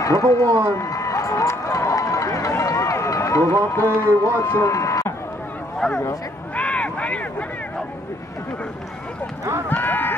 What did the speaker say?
Number 1, Levante Watson. There you go.